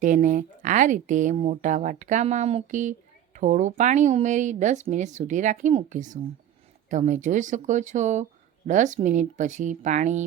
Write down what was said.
તેને આ રીતે મોટા વાટકામાં મૂકી થોડું પાણી ઉમેરી 10 મિનિટ સુધી રાખી મૂકીશું. તમે જોઈ શકો છો, 10 મિનિટ પછી પાણી.